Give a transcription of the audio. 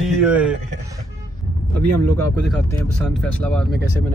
अभी हम लोग आपको दिखाते हैं बसंत फैसलाबाद में कैसे।